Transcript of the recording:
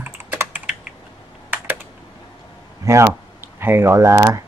Thấy không? Hay gọi là.